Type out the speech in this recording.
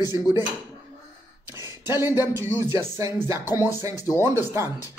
Single day. Telling them to use their sense, their common sense to understand.